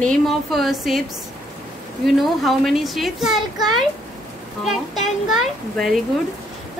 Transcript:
Name of shapes. You know how many shapes? Circle, rectangle. Very good.